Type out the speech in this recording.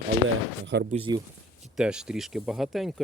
Але гарбузів теж трішки багатенько.